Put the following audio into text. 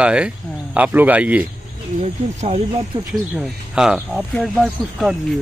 है, आप लोग आइए। लेकिन सारी बात तो ठीक है। हाँ, आप तो एक बार कुछ कर दिए।